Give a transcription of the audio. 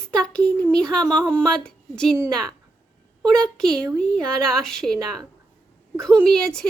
মুস্তাকিন, মিহা মোহাম্মদ জিন্না, ওরা কেউই আর আসে না। ঘুমিয়েছে।